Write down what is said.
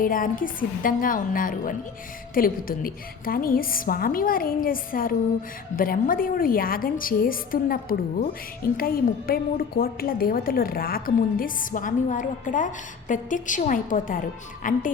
చేయడానికి సిద్ధంగా ఉన్నారు అని తెలుపుతుంది. కానీ స్వామివారు ఏం చేస్తారు? బ్రహ్మదేవుడు యాగం చేస్తున్నప్పుడు ఇంకా ఈ 33 కోట్ల దేవతలు రాకముందే స్వామివారు అక్కడ ప్రత్యక్షం అయిపోతారు. అంటే.